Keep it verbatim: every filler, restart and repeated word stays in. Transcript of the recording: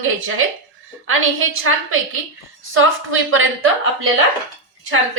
घ्यायचे आहेत आणि हे छानपैकी सॉफ्ट होईपर्यंत आपल्याला छान.